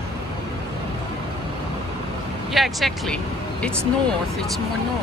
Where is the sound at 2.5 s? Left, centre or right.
Centre.